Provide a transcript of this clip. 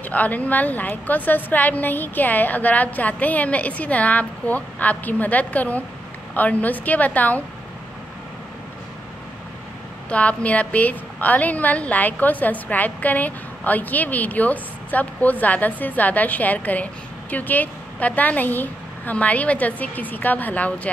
All in one like और subscribe नहीं किया है। अगर आप चाहते हैं मैं इसी तरह आपको आपकी मदद करूं और नुस्खे बताऊं तो आप मेरा page all in one like और सब्सक्राइब करें और ये वीडियो सबको ज़्यादा से ज़्यादा शेयर करें, क्योंकि पता नहीं हमारी वजह से किसी का भला हो जाए।